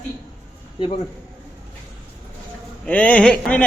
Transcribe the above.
हे बघ. ए हे मी नाही.